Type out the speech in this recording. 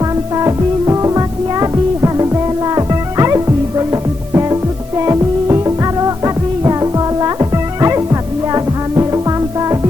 পান্তা দিমু মাখিয়া বিহান বেলা। আরে শীতল ছুটতে ছুটতে নি আরো আটিয়া কলা। আরে সাদিয়া ধানের পান্তা।